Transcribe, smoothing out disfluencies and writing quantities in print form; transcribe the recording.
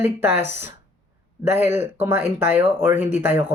Ligtas dahil kumain tayo or hindi tayo.